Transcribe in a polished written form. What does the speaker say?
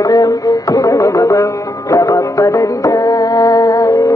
(no speech)